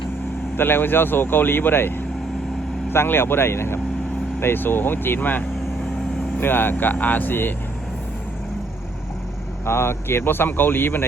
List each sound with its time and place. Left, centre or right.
0.5 s speech: left
2.9 s speech: left
9.6 s speech: left